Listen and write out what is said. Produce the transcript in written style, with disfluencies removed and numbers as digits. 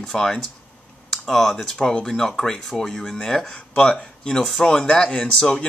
Find. That's probably not great for you in there, but, you know, throwing that in. So, you